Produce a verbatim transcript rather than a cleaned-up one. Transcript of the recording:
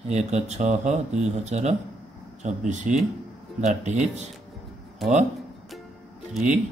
ଏକ ଛଅ ଦୁଇ ହଜାର ଚବିଶ that is for three.